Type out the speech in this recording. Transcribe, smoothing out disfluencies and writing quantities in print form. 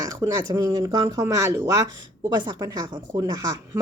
คุณอาจจะมีเงินก้อนเข้ามาหรือว่าอุปสรรคปัญหาของคุณนะคะ